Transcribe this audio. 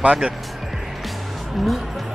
Padat.